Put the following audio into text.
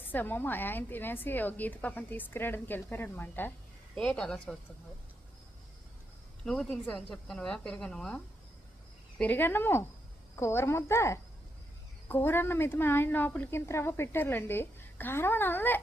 మా ఆయన తినేసి ఒక గీత పాపని తీసుకురావడానికి వెళ్ళిపోయారనమాట. ఏటి అలా చూస్తున్నావు? నువ్వు తినేసావని చెప్తానువా? పెరుగన్నము, పెరుగన్నము, కూర ముద్ద, కూర అన్నం అయితే మా ఆయన లోపలికి ఇంత రవ్వ పెట్టారులేండి. కారం అని అనలే.